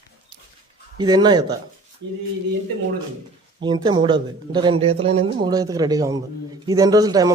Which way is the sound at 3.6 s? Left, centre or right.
Centre.